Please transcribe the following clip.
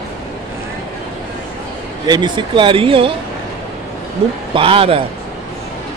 E a MC Clarinha, ó, não para.